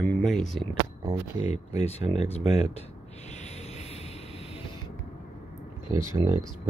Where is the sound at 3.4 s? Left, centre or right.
Left.